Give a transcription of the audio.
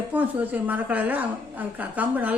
எப்பவும் மரக்கடையில் கம்பு நல்லா.